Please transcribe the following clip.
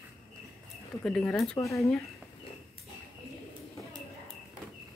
Tuh kedengaran suaranya.